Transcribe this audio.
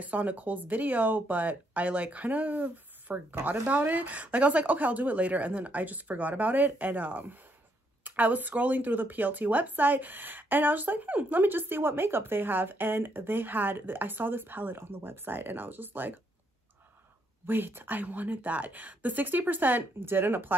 I saw Nicole's video, but I like kind of forgot about it. Like I was like, okay, I'll do it later. And then I just forgot about it. And I was scrolling through the PLT website and I was like, let me just see what makeup they have. And they had, I saw this palette on the website and I was just like, wait, I wanted that. The 60% didn't apply.